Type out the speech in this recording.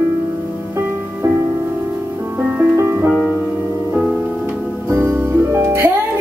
(no speech)